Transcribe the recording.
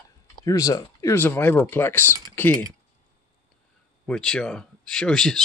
Here's a Vibroplex key, which shows you